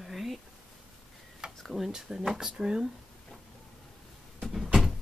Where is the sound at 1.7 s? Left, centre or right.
Centre.